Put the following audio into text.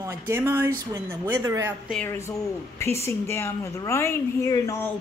My demos when the weather out there is all pissing down with rain here in old